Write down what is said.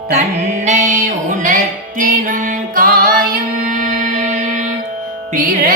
தன்னை உணர்த்தினும் காயும். பிற.